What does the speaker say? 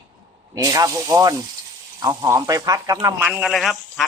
นี่ครับทุกคน เอาหอมไปผัดกับน้ำมันกันเลยครับ ผัด